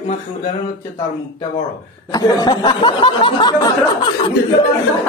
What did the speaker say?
একমাত্র উদাহরণ হচ্ছে তার মুখটা বড়।